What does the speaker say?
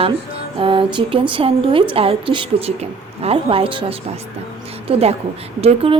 Chicken sandwich আর crispy chicken আর white sauce pasta. তো দেখো।